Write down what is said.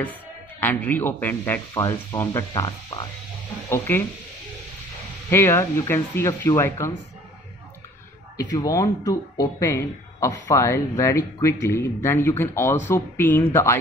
And reopen that files from the taskbar. Okay, here you can see a few icons. If you want to open a file very quickly, then you can also pin the